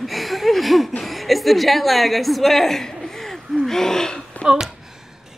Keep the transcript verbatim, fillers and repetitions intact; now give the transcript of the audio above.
It's the jet lag, I swear. Oh.